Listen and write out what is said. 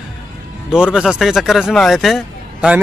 2 रुपये सस्ते के चक्कर में आए थे। टाइमिंग।